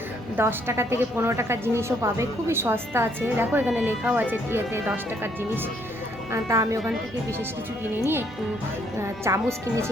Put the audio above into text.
10 টাকা থেকে 15 টাকার জিনিসও পাবে, খুবই সস্তা আছে। দেখো এখানে লেখাও আছে ইয়েতে 10 টাকার জিনিস। তা আমি ওখান থেকে বিশেষ কিছু কিনে নিয়ে একটু চামচ কিনেছি।